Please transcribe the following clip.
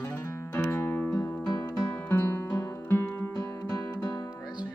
Right, so